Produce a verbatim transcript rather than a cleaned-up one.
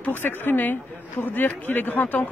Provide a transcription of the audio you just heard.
Pour s'exprimer, pour dire qu'il est grand temps.